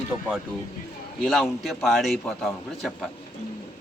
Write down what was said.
పాటు ఇలా ఉంటే పాడైపోతామని కూడా చెప్పాలి.